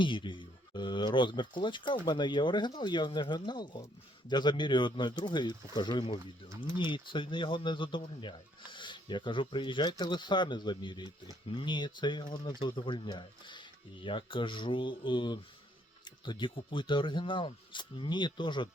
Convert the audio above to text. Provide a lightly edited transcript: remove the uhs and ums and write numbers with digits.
Розмір кулачка, в мене є оригінал, є оригінал. Я замірюю одне і друге і покажу йому відео. Ні, це його не задовольняє. Я кажу, приїжджайте, ви самі заміряйте. Ні, це його не задовольняє. Я кажу, тоді купуйте оригінал. Ні, теж.